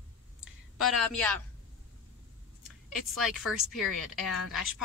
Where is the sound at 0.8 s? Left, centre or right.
Centre.